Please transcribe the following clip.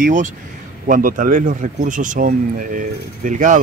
Cuando tal vez los recursos son delgados.